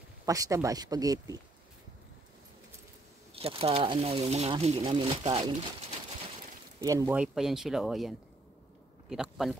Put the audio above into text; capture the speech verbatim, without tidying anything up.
Pasta ba? Spaghetti. Tsaka ano, yung mga hindi namin nakain. Ayan, buhay pa yan sila. Oh, ayan. Tinakpan.